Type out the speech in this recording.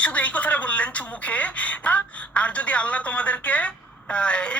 শুধু এই কথাটা বললেন চুমুখে, আর যদি আল্লাহ তোমাদেরকে।